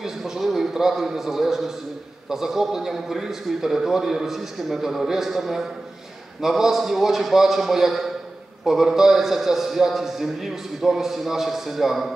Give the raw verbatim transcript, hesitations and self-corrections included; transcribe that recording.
З можливою втратою незалежності та захопленням української території російськими терористами, на власні очі бачимо, як повертається ця святість землі у свідомості наших селян.